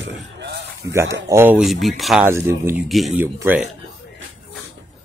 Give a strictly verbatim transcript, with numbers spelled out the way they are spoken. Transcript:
You got to always be positive when you getting your bread.